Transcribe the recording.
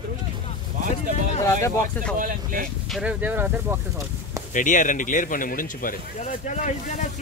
There are other boxes also. There were other boxes also. ரெடியா ரெண்டு clear பண்ண முடிஞ்சு பாரு.